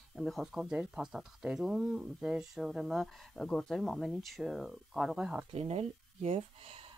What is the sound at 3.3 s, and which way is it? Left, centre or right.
Speech, centre.